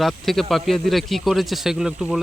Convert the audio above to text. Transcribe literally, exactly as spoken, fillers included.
রাত থেকে পাপিয়াদিরা কি করেছে সেগুলো একটু বলে।